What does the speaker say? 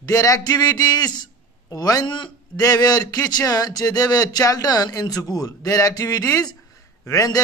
Their activities when they were children in school. Their activities when they